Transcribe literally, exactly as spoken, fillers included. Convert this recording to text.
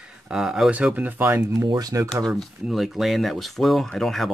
Uh, I was hoping to find more snow-covered like land that was foil. I don't have